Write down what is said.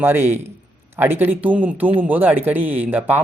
மாதிரி அடிக்கடி தூங்கும்போது அடிக்கடி இந்த பாம்பு.